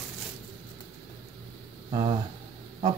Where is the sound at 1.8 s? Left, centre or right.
Centre.